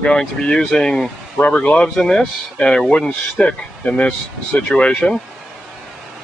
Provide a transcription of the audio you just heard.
Going to be using rubber gloves in this and a wooden stick in this situation.